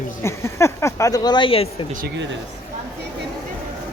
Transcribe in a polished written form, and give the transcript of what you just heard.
Hadi kolay gelsin. Teşekkür ederiz.